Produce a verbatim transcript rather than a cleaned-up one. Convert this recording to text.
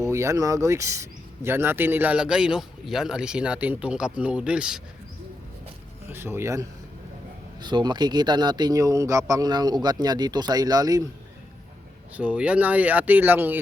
Yan mga gawiks, diyan natin ilalagay, no. Yan, alisin natin tong cup noodles. So yan. So makikita natin yung gapang ng ugat niya dito sa ilalim. So yan ay atin lang.